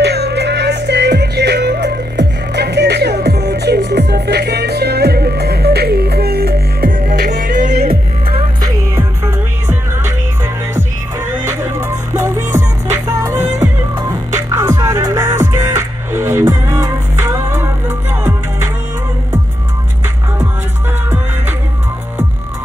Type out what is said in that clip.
Longer I stay with you, I can choke, choosing suffocation. I'm leaving, never waiting. I'm fleeing from reason, I'm leaving this evening. My reasons are valid. I'm trying to mask it. From the darling, I'm always falling.